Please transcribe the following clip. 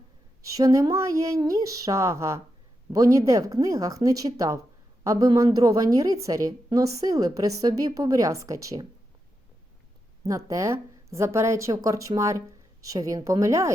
що немає ні шага, бо ніде в книгах не читав, аби мандровані рицарі носили при собі побрязкачі. На те заперечив корчмар, що він помиляється.